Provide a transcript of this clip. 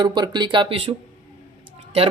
ઉપર ક્લિક આપીશું. ત્યાર.